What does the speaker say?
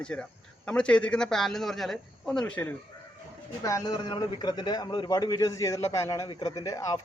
തരാം. നമ്മൾ ചെയ്തിരിക്കുന്ന പാനൽ എന്ന് പറഞ്ഞാൽ ഒന്നൊരു വിഷയമില്ല. ഈ പാനൽ എന്ന് പറഞ്ഞാൽ നമ്മൾ വിക്രത്തിന്റെ, നമ്മൾ ഒരുപാട് വീഡിയോസ് ചെയ്തിട്ടുള്ള പാനലാണ്. വിക്രത്തിന്റെ ഹാഫ്.